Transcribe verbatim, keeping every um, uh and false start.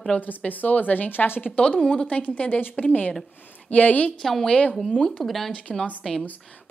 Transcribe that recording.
Para outras pessoas, a gente acha que todo mundo tem que entender de primeira. E aí que é um erro muito grande que nós temos.